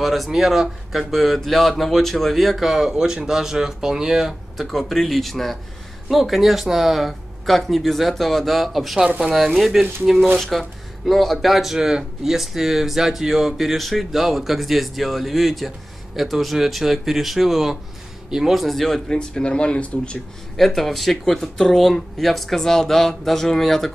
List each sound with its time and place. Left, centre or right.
0.0 s speech: centre
19.0 s speech: centre
20.5 s speech: centre